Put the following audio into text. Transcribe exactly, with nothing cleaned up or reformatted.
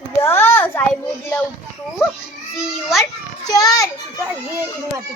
Yes, I would love to see your church. Here is my.